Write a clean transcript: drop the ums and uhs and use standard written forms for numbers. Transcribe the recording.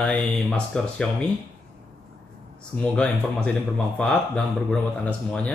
Masker Xiaomi. Semoga informasi ini bermanfaat dan berguna buat Anda semuanya.